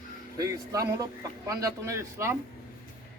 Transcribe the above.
সেই ইসলাম হলো পাক পাঞ্জাতনের ইসলাম।